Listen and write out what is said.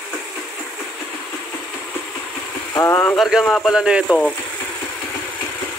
Ang karga nga pala nito,